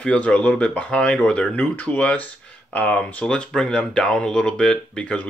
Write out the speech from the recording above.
Fields are a little bit behind or they're new to us. So let's bring them down a little bit because